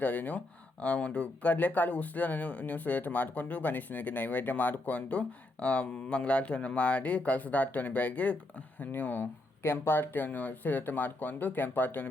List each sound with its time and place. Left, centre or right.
0.0 s speech: left